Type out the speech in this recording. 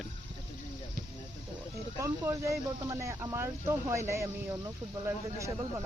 তো এরকম পর্যায়ে বর্তমানে আমার তো হয় নাই, আমি অন্য ফুটবলারদের বিষয়ে বলবো না।